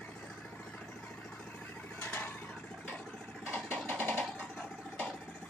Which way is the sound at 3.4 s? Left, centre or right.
Left.